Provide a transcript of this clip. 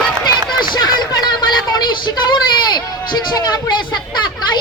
सत्तेचं शहाणपण आम्हाला कोणी शिकवू नये. शिक्षकापुढे सत्ता काही.